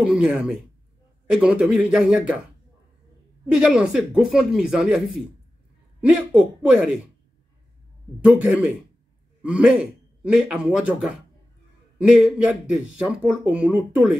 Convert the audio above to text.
Nu nya me egɔme tɔ mi le dza hiã ga mi dza lancer GoFundMe zã ɖe afifi ne o kpɔ ya ɖe do gɛmɛ mɛ ne amewo adzɔ ga ne míaɖe Jean Paul Omulu to le.